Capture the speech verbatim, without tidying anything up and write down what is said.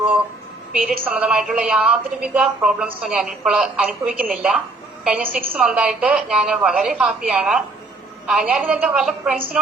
Period സംബന്ധമായിട്ടുള്ള യാതൊരുവിധ പ്രോബ്ലംസും ഞാൻ ഇപ്പോൾ അനുഭവിക്കുന്നില്ല. കഴിഞ്ഞ സിക്സ് മന്തായിട്ട് ഞാൻ വളരെ ഹാപ്പിയാണ്. ഞാനിതെന്റെ പല ഫ്രണ്ട്സിനോട്.